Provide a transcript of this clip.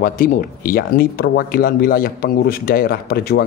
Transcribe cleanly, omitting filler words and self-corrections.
Timur, yakni perwakilan wilayah pengurus daerah Perjuangan.